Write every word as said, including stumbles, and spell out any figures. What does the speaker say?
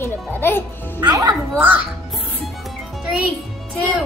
Peanut butter. I have lots. Three, two,